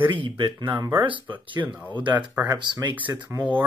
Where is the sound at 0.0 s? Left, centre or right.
Right.